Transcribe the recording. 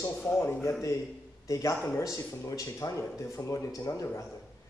So fallen, and yet they got the mercy from Lord Chaitanya, from Lord Nityananda rather.